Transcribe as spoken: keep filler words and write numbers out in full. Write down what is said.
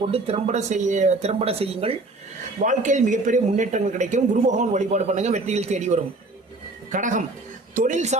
கொண்டு திறம்பட செய்ய திறம்பட செய்யுங்கள். வாழ்க்கையில் மிகப்பெரிய முன்னேற்றங்கள் கிடைக்கும். குரு பகவான் வழிபாடு பண்ணுங்க, வெற்றிகள் தேடி வரும். கடகம், தொழில்.